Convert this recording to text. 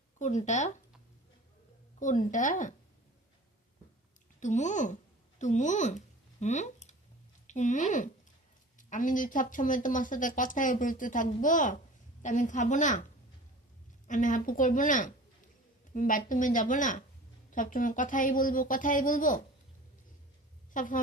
কোনটা কোনটা? তুমু তুমু, হুম হুম। আমি যদি সবসময় তোমার সাথে কথাই বলতে থাকবো, আমি খাবো না, আমি হাঁপু করবো না, আমি বাথরুমে যাবো না, সবসময় কথাই বলবো, কথাই বলবো সবসময়।